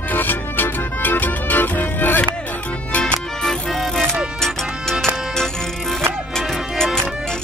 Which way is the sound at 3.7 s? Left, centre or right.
Centre.